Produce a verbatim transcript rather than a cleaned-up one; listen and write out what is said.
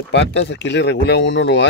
Patas, aquí le regula uno lo